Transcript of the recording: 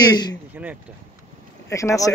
এখানে একটা। এখানে আছে।